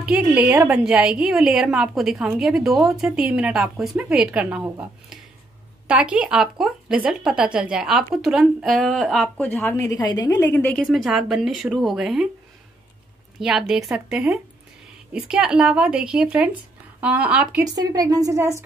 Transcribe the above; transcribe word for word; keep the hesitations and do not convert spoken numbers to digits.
आपकी एक लेयर बन जाएगी, वो लेयर मैं आपको दिखाऊंगी। अभी दो से तीन मिनट आपको इसमें वेट करना होगा ताकि आपको रिजल्ट पता चल जाए। आपको तुरंत आपको झाग नहीं दिखाई देंगे, लेकिन देखिए इसमें झाग बनने शुरू हो गए हैं, ये आप देख सकते हैं। इसके अलावा देखिए फ्रेंड्स, आप किट से भी प्रेगनेंसी टेस्ट।